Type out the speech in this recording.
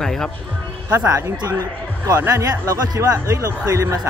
ไหนครับ ภาษาจริงๆ ก่อนหน้านี้เราก็คิดว่าเอ้ยเราเคยเรียนภาษา